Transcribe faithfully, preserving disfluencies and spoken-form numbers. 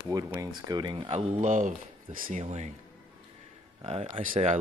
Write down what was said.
Wood wainscoting. I love the ceiling. I, I say I